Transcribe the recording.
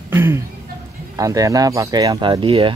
Antena pakai yang tadi ya.